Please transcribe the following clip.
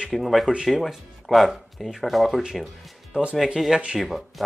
Que não vai curtir, mas claro, tem gente que vai acabar curtindo. Então você vem aqui e ativa, tá?